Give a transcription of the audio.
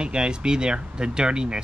Guys, be there. The dirtiness.